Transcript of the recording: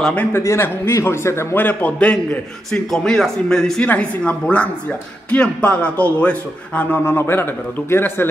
Solamente tienes un hijo y se te muere por dengue, sin comida, sin medicinas y sin ambulancia. ¿Quién paga todo eso? Ah, no, no, no, espérate, pero tú quieres